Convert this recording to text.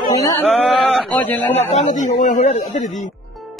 အော်ကျင်လဲ ကောင်းမတီဟိုဟိုရအစ်တီ။